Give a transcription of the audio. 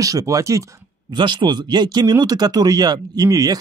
Платить за что? Я те минуты, которые я имею, я их